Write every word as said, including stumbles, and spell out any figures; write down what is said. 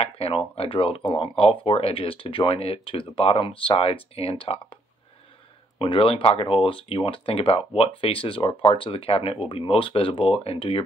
Back panel, I drilled along all four edges to join it to the bottom, sides, and top. When drilling pocket holes, you want to think about what faces or parts of the cabinet will be most visible and do your